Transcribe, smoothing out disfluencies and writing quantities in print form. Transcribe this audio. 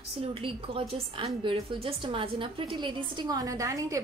Absolutely gorgeous and beautiful. Just imagine a pretty lady sitting on a dining table.